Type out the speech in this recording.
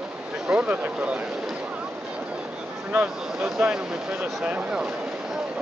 Ricordate però. Se no lo zaino mi pesa sempre.